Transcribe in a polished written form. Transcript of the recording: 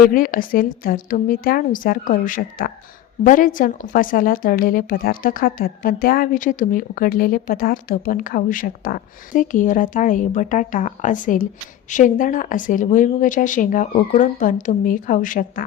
वेगळी असेल तर तुम्ही त्यानुसार करू शकता. बरेच जण उपवासाला तळलेले पदार्थ खातात, पण त्याऐवजी तुम्ही उकडलेले पदार्थ पण खाऊ शकता, जसे की रताळे, बटाटा असेल, शेंगदाणा असेल, भुईमुगाच्या शेंगा उकडून पण तुम्ही खाऊ शकता.